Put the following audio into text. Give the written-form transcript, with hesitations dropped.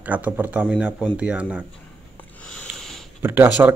Atau Pertamina Pontianak. Berdasarkan